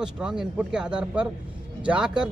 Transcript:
Strong input के आधार पर जाकर।